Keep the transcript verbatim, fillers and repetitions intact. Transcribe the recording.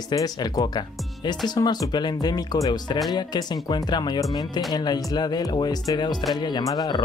Este es el quokka. Este es un marsupial endémico de Australia que se encuentra mayormente en la isla del oeste de Australia llamada.